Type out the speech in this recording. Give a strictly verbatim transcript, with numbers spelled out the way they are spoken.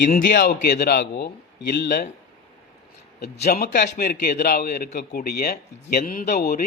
இந்தியாவுக்கு எதிராகவோ இல்லை ஜம்மு காஷ்மீருக்கு எதிராக இருக்கக்கூடிய எந்த ஒரு.